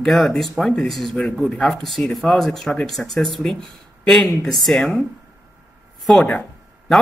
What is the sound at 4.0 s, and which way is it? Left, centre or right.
Speech, centre.